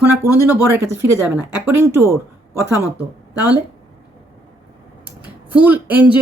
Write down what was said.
আর কোনোদিনও বরের কাছে ফিরে যাবে না, অ্যাকর্ডিং টু ওর কথা মতো। তাহলে ফুল এনজয়।